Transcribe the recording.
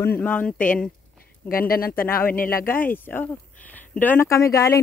Mountain. Ganda ng tanawin nila, guys. Oh. Doon na kami galing.